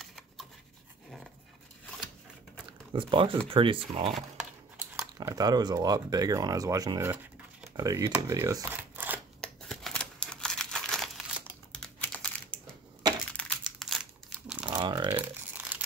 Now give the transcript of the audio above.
This box is pretty small. I thought it was a lot bigger when I was watching the other YouTube videos. Alright.